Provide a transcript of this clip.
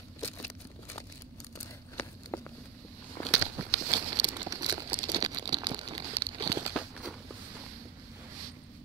(no speech)